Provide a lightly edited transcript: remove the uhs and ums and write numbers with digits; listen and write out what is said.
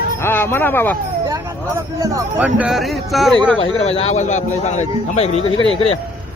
हा, म्हणा बाबा. पंढरीचा. इकडे इकडे बा, इकडे बा, आवाज आपला चांगला आहे. थांबा, इकडे इकडे इकडे इकडे.